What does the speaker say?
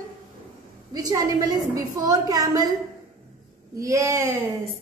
Which animal is before camel? Yes.